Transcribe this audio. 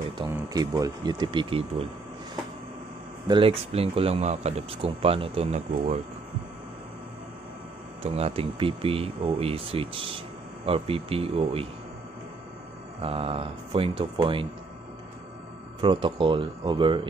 Itong cable, UTP cable. Dala explain ko lang mga kadops kung paano to nagwo-work. Itong ating PPPoE switch or PPPoE, point to point protocol over.